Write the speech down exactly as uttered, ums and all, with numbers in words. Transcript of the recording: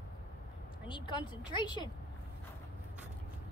I need concentration.